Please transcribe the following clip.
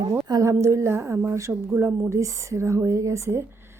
আলহামদুলিল্লাহ আমার সবগুলা মরিচ ছেঁড়া হয়ে গেছে।